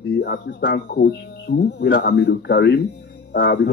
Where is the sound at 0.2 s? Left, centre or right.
Left.